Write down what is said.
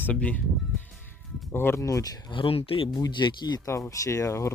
Собі горнуть ґрунти будь-які, та взагалі я горну.